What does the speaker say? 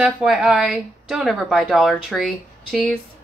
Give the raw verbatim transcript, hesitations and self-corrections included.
F Y I, don't ever buy Dollar Tree cheese.